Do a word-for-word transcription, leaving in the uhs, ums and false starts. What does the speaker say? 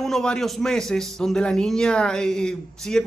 Uno varios meses donde la niña eh, sigue.